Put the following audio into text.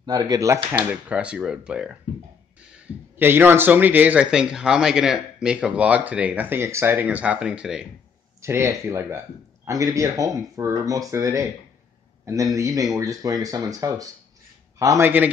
Not a good left-handed Crossy Road player. Yeah, you know, on so many days I think, how am I going to make a vlog today? Nothing exciting is happening today. Today I feel like that. I'm going to be at home for most of the day. And then in the evening we're just going to someone's house. How am I going to